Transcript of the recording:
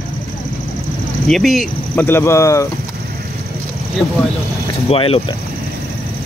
ये भी मतलब ये बॉयल होता है। अच्छा, बॉयल होता है।